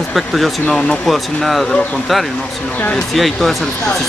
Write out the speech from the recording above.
Aspecto yo sí no puedo decir nada de lo contrario, ¿no? Sino que sí hay toda esa disposición.